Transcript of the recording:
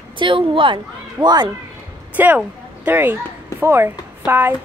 2, 1, 1, 2, 3, 4, 5.